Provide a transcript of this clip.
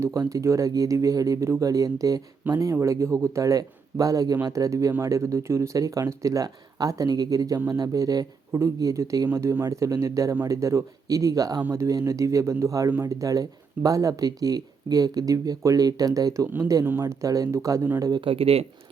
ಕೊಂಚ ಜೋರಾಗಿಯೇ ದಿವ್ಯ ಹೇಳಿ ಬಿರುಗಾಳಿಯಂತೆ ಮನೆಯ ಒಳಗೆ ಹೋಗುತ್ತಾಳೆ. ಬಾಲಾಗೆ ಮಾತ್ರ ದಿವ್ಯ ಮಾಡಿರುವುದು ಚೂರು ಸರಿ ಕಾಣಿಸುತ್ತಿಲ್ಲ. ಆತನಿಗೆ ಗಿರಿಜಮ್ಮನ ಬೇರೆ ಹುಡುಗಿಯ ಜೊತೆಗೆ ಮದುವೆ ಮಾಡಿಸಲು ನಿರ್ಧಾರ ಮಾಡಿದ್ದರು. ಇದೀಗ ಆ ಮದುವೆಯನ್ನು ದಿವ್ಯ ಬಂದು ಹಾಳು ಮಾಡಿದ್ದಾಳೆ. ಬಾಲ ಪ್ರೀತಿಗೆ ದಿವ್ಯ ಕೊಳ್ಳಿ ಇಟ್ಟಂತಾಯಿತು. ಮುಂದೇನು ಮಾಡುತ್ತಾಳೆ ಎಂದು ಕಾದು ನೋಡಬೇಕಾಗಿದೆ.